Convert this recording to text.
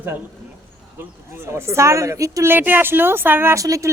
Sir একটু লেটে আসলো, স্যাররা আসলে একটু।